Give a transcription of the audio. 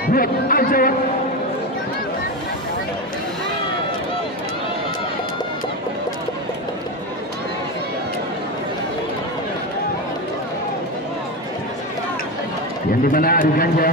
Buat Al-Jawad. Yang dimana Adi Ganja.